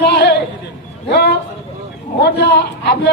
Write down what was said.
आहे. ह्या मोठ्या आपल्या.